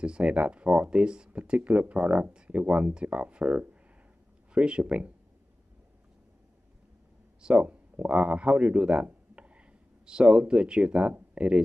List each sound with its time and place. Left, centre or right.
0.0 s speech: centre
7.4 s speech: right